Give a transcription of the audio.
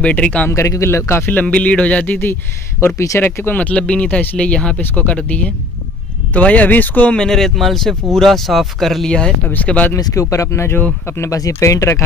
Battery काम करे, क्योंकि काफ़ी लंबी लीड हो जाती थी और पीछे रख के कोई मतलब भी नहीं था, इसलिए यहाँ पे इसको कर दी है। तो भाई अभी इसको मैंने रेतमाल से पूरा साफ़ कर लिया है। अब इसके बाद में इसके ऊपर अपना जो अपने पास ये पेंट रखा।